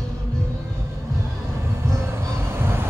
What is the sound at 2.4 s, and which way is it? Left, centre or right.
Vehicle, right.